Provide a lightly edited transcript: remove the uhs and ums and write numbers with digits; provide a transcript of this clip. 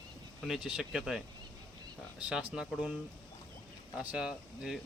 होण्याची शक्यता आहे. शासनाकडून अशा जे.